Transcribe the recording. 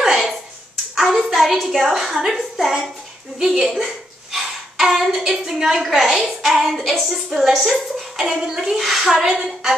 Anyways, I decided to go 100% vegan. And it's been going great, and it's just delicious, and I've been looking hotter than ever.